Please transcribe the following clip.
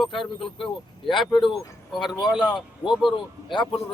కార్మికులకు యాపిడ్, ఓలా, ఊబరు యాప్లు.